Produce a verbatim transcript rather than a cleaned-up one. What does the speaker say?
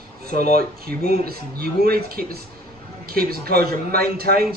So like you will listen, you will need to keep this keep this enclosure maintained.